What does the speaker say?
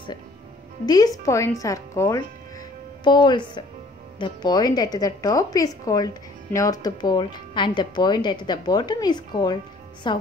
These points are called poles. The point at the top is called North Pole and the point at the bottom is called South.